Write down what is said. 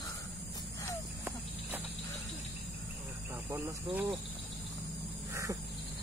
Babon Mas Bro.